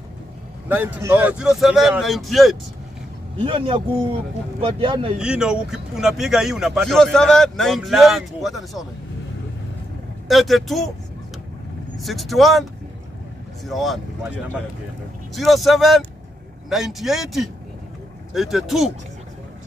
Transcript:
90, oh, 0798. Hiyo ni ya kupatiana hii. Hii ndio unapiga hii unapata omena kwa mlango. 0798 Wacha nisome. 82 61 01. Wach namba no kendo. 07 98 82.